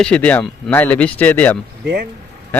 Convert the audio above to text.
বেশি দিয়াম, নাইলে 20 টাকা দিয়াম। দেন।